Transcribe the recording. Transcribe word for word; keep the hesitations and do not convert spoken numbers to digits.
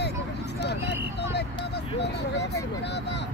Tomek, prawa strona, Tomek, prawa!